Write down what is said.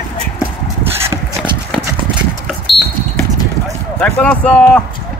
잘 끊었어.